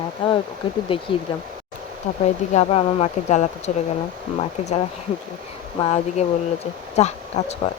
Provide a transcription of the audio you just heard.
তারপর ওকে একটু দেখিয়ে দিলাম। তারপর এদিকে আবার আমার মাকে জ্বালাতে চলে গেলাম। মাকে জ্বালাতে গিয়ে মা ওদিকে বললো যে যা কাজ কর।